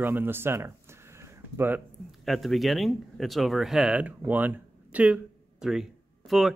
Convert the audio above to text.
Drum in the center. But at the beginning, it's overhead. 1, 2, 3, 4.